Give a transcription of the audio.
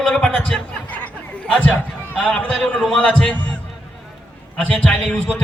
লোকে পাঠাচ্ছে। আচ্ছা, আপনাদের কাছে কোনো রুমাল আছে? আছে, চাইলে ইউজ করতে।